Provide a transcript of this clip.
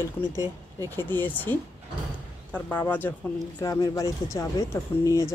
বেলকনিতে রেখে দিয়েছি। তার বাবা যখন গ্রামের বাড়িতে যাবে তখন নিয়ে।